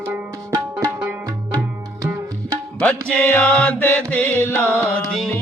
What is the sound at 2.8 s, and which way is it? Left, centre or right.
Music, centre.